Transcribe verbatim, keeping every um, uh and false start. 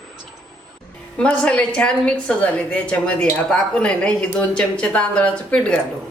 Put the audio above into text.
मसाले छान मिक्स झाले त्याच्यामध्ये. आता आपण आहे ना हे दोन चमचे तांदळाचं पीठ घालू.